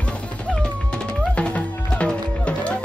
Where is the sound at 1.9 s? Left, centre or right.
Left.